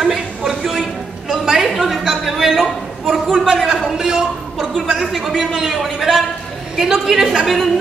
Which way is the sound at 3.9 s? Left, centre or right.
Centre.